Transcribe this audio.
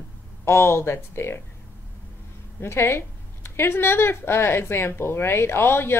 All that's there. Okay? Here's another example, right? All